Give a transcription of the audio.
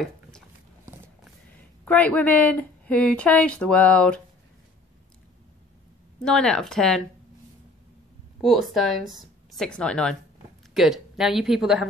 Great Women Who Changed the World. 9 out of 10. Waterstones, 6.99. Good. Now you people that haven't